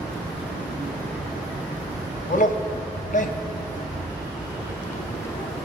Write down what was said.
बोलो नहीं।